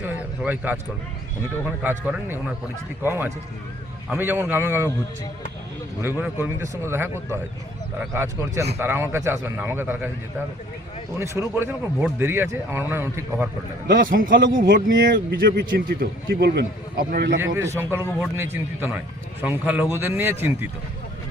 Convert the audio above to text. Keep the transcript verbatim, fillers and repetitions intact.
হয়ে যাবে, সবাই কাজ করবে। উনি তো ওখানে কাজ করেননি, ওনার পরিচিতি কম আছে। আমি যেমন গ্রামে গ্রামে ঘুরছি, ঘুরে ঘুরে কর্মীদের সঙ্গে দেখা করতে হয়, তারা কাজ করছেন, তারা আমার কাছে আসবেন না, আমাকে তার কাছে যেতে হবে। তো উনি শুরু করেছেন, কোনো ভোট দেরি আছে, আমার মনে হয় উনি ঠিক কভার করে নেবেন। দাদা, সংখ্যালঘু ভোট নিয়ে বিজেপি চিন্তিত, কি বলবেন আপনার এলাকা? বিজেপির সংখ্যালঘু ভোট নিয়ে চিন্তিত নয়, সংখ্যালঘুদের নিয়ে চিন্তিত।